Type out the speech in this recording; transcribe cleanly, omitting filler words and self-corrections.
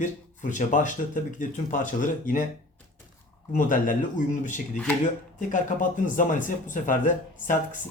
Bir fırça başlığı. Tabii ki de tüm parçaları yine bu modellerle uyumlu bir şekilde geliyor. Tekrar kapattığınız zaman ise bu sefer de sert